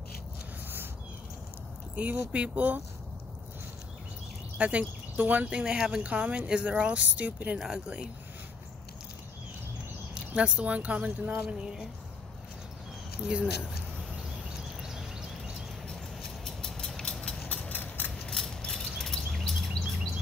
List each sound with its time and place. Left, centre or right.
2.0 s speech: right
4.6 s speech: right
5.6 s speech: centre
7.5 s speech: centre
10.3 s speech: right
11.3 s speech: centre
13.2 s speech: centre
14.8 s a sound: centre
15.9 s vehicle: centre
17.5 s a sound: left
18.4 s mechanisms: centre
18.7 s a sound: centre
19.8 s bird: centre